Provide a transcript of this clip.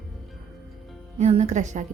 ഇതൊന്ന് ക്രഷാക്കി.